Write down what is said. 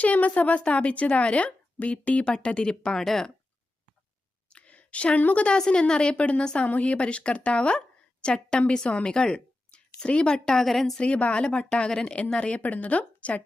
ക്ഷേമസഭ സ്ഥാപിച്ചതാര്? VT Bhattathiripad. Shanmukhadasan എന്നറിയപ്പെടുന്ന സാമൂഹിക പരിഷ്കർത്താവ് ചട്ടമ്പി സ്വാമികൾ. ശ്രീ ഭട്ടാകരൻ, ശ്രീ ബാലഭട്ടാകരൻ എന്നറിയപ്പെടുന്നതും